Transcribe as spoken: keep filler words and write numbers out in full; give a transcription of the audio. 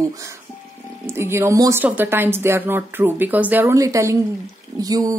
You know, most of the times they are not true, because they are only telling you.